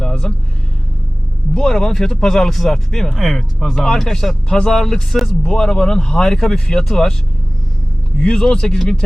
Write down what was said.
Lazım. Bu arabanın fiyatı pazarlıksız artık, değil mi? Evet, pazarlık. Arkadaşlar, pazarlıksız bu arabanın harika bir fiyatı var. 118.000.